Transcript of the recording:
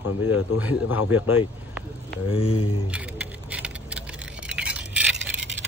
Còn bây giờ tôi sẽ vào việc đây. Đây.